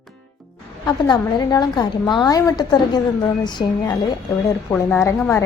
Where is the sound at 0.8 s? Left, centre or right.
Centre.